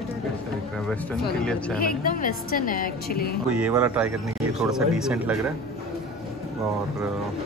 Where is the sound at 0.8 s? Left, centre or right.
Centre.